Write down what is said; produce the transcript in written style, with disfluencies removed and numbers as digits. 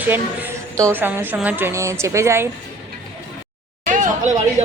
Train, তো সঙ্গে সঙ্গে ট্রেনে চেপে যাই।